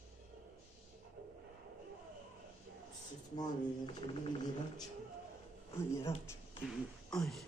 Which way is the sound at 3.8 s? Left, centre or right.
Left.